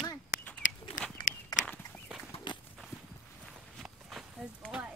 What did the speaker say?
Come on. Good boy.